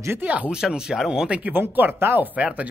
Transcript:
E a Rússia anunciaram ontem que vão cortar a oferta de